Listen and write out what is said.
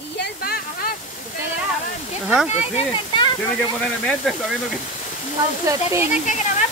Y él va, ajá. Usted graba. Ajá. Pues sí, tiene que ponerle mente sabiendo que... Usted tiene que grabar.